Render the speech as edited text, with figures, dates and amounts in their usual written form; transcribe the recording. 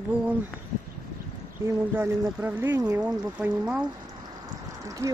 Ему дали направление, он бы понимал, какие.